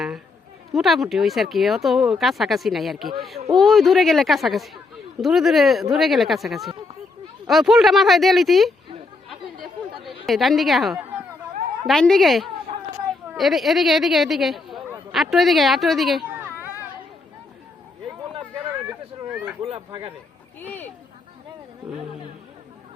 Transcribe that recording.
মোটামুটি হয়েছে আর কি, অত কাছাকাছি নাই আর কি। ওই দূরে গেলে কাছাকাছি, দূরে দূরে দূরে গেলে কাছাকাছি। ও ফুলটা মাথায় দিয়ে লিতি। ডান দিকে আহ, ডান দিকে, এদিকে এদিকে এদিকে, আটটু এদিকে, আটটু এদিকে। গোলাপ বাগানে।